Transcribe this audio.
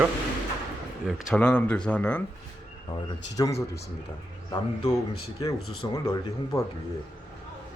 예, 전라남도에서 하는 이런 지정서도 있습니다. 남도 음식의 우수성을 널리 홍보하기 위해.